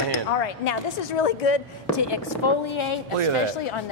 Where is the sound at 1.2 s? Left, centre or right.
Left.